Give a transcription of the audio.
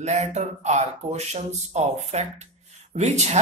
Latter are questions of fact which